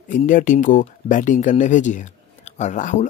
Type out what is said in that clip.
India team को batting करने भेजी है। और राहुल।